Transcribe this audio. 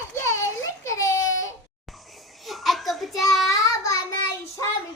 এক কাপ চা বানাই স্বামী।